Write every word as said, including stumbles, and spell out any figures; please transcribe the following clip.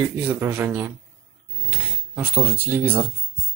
Изображение. Ну что же, телевизор.